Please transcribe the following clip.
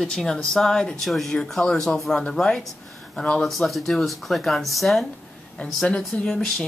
Stitching on the side, it shows you your colors over on the right, and all that's left to do is click on send and send it to your machine.